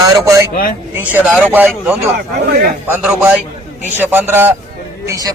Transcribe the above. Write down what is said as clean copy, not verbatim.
10 रुपये, 310 रुपये, दोन देऊ. 15 रुपये, 315, 300.